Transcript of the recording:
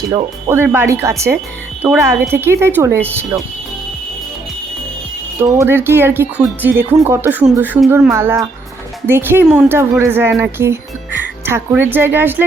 ওদের বাড়ি কাছে, তো ওরা আগে থেকেই তাই চলে এসেছিলো। তো ওদেরকেই আর কি খুঁজছি। দেখুন কত সুন্দর সুন্দর মালা, দেখেই মনটা ভরে যায় নাকি। ঠাকুরের জায়গায় আসলে।